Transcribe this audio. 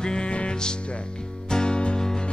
Stack.